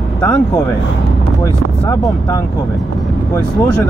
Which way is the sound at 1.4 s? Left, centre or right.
Centre.